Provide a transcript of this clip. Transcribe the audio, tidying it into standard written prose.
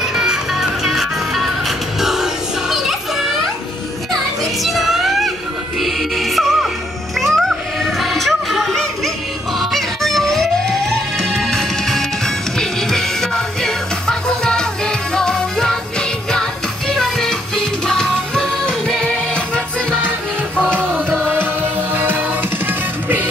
皆さん、こんにちは。さあ、みんな準備はいい？いくよ。憧れのきらめきは胸が詰まるほど。